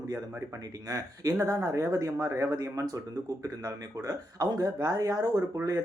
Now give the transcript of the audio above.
முடியாத மாதிரி பண்ணிட்டீங்க. என்னதான் நான் ரேவதி அம்மா, ரேவதி அம்மான்னு சொல்லிட்டு வந்து கூப்பிட்டு இருந்தாலுமே கூட, அவங்க வேற யாரோ ஒரு புள்ளைய.